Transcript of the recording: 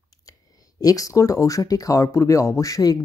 এক্সকোল্ড ঔষধটি খাওয়ার পূর্বে অবশ্যই।